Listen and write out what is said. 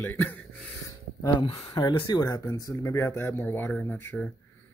Late. All right, let's see what happens. Maybe I have to add more water. I'm not sure.